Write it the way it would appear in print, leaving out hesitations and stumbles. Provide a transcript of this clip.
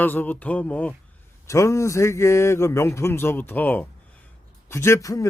서부터 뭐 전 세계의 그 명품서부터 구제품.